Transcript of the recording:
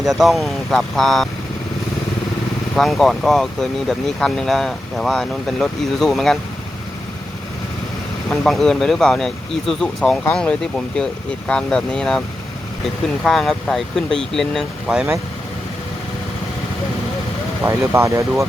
จะต้องกลับทาง ครั้งก่อนก็เคยมีแบบนี้คันหนึ่งแล้ว แต่ว่านู่นเป็นรถอีซูซูเหมือนกัน มันบังเอิญไปหรือเปล่าเนี่ยอีซูซุสองครั้งเลยที่ผมเจอเหตุการณ์แบบนี้นะครับ ขึ้นข้างครับไก่ขึ้นไปอีกเลนหนึ่งไหวไหม ไหวหรือเปล่าเดี๋ยวดูครับ